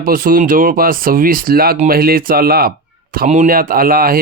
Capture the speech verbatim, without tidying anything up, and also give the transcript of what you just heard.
पासून जवळपास सव्वीस लाख महिलेचा लाभ थांबवण्यात आला आहे.